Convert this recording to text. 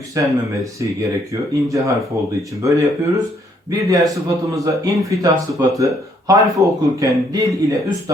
Yükselmemesi gerekiyor. İnce harf olduğu için böyle yapıyoruz. Bir diğer sıfatımız da infitah sıfatı. Harfi okurken dil ile üst